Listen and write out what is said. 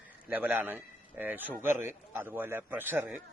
ലെവലാണ്, ഷുഗർ, അതുപോലെ പ്രഷർ.